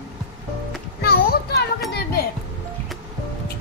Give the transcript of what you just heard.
না, ও তো আমাকে দেবে।